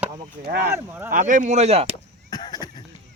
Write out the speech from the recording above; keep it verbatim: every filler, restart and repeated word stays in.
আমাকে হ্যাঁ, আগে মরে যা।